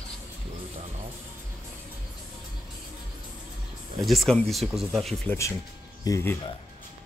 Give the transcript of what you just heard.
Turn off. I just come this way because of that reflection. Yeah.